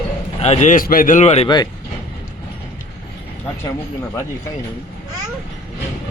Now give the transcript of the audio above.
આ જયેશભાઈ દલવાડી ભાઈ. કાઠિયા મૂકીને ભાજી ખાઈ છે.